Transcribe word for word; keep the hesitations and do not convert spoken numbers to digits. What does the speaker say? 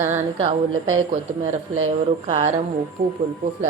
దానికి ఆ ఉల్లిపాయ, కొత్తిమీర ఫ్లేవరు, కారం, ఉప్పు, పులుపు ఫ్లేవర్.